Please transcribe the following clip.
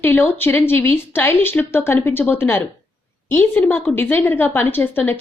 లో Chiranjeevi stylish look తో కనిపించబోతున్నారు. ఈ సినిమాకు డిజైనర్ గా పనిచేస్తున్న.